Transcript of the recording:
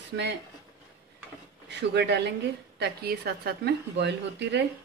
इसमें शुगर डालेंगे ताकि ये साथ साथ में बॉईल होती रहे।